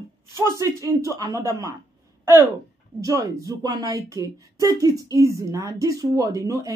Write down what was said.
Force it into another man. Oh, Joy, zukwana ike. Take it easy now. This world, you know.